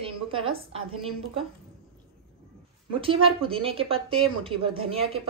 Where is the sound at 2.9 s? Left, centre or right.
Centre.